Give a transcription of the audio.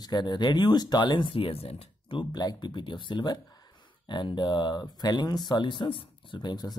Can reduce Tollens reagent to black PPT of silver, and Fehling solutions. So Fehling solutions.